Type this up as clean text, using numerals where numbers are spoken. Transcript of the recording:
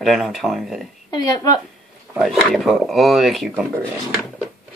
I don't have time for this. There we go. Right. Right, so you put all the cucumber in.